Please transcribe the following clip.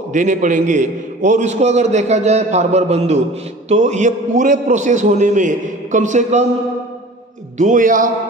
देने पड़ेंगे। और इसको अगर देखा जाए फार्मर बंधु, तो ये पूरे प्रोसेस होने में कम से कम 2 या